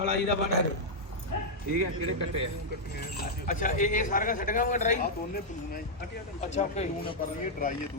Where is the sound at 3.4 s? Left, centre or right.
Left.